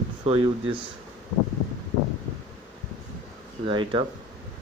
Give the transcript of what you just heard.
Show you this write up.